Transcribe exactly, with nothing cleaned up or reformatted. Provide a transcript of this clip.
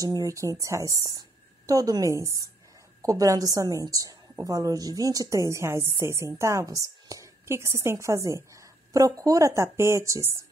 De mil e quinhentos reais todo mês, cobrando somente o valor de vinte e três reais e seis centavos, o que que vocês têm que fazer? Procura tapetes.